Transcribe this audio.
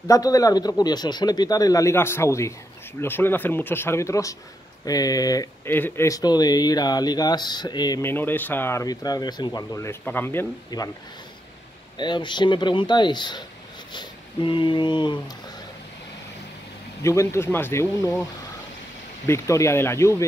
Dato del árbitro curioso, suele pitar en la Liga Saudí. Lo suelen hacer muchos árbitros, esto de ir a ligas menores a arbitrar de vez en cuando. Les pagan bien y van. Si me preguntáis, Juventus más de uno, victoria de la Juve.